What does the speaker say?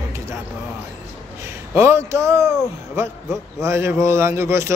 Que tá bom. Vai rebolando gostoso.